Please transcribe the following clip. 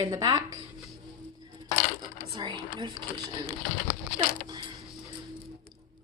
In the back. Oh, sorry, notification. Yep.